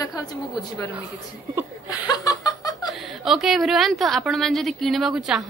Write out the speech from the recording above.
ଦେଖାଯାଉଛି, ମୁଁ ବୁଝିପାରୁନି କିଛି। ଓକେ ଏଭ୍ରିୱାନ୍, ତ ଆପଣମାନେ ଯଦି କିଣିବାକୁ ଚାହୁଁ।